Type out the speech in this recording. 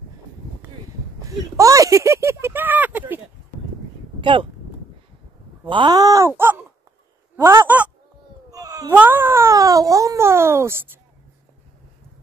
Oy! Go. Wow! Oh! Wow! Oh! Wow! Almost!